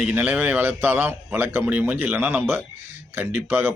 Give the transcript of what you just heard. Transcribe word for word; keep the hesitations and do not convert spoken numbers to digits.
இன்றைக்கி நிலைமை வளர்த்தாதான் வளர்க்க முடியும். இல்லைன்னா நம்ம கண்டிப்பாக.